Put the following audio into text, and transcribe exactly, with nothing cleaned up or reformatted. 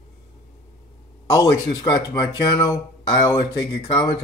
Always subscribe to my channel. I always take your comments.